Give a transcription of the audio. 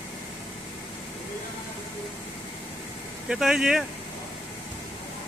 कितना है जी?